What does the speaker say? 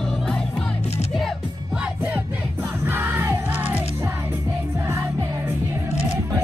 1, 2, 1, 2, 3, 4. I like shiny things, but I'd marry you.